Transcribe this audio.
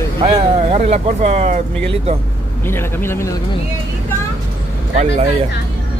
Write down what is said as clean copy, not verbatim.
Ay, agárrela, porfa, Miguelito. Mira la Camila, mira la Camila. ¿Cuál es la de ella?